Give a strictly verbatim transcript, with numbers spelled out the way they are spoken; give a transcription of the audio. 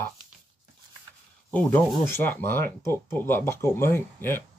Oh, don't rush that, Mark. Put, put that back up, mate. Yeah.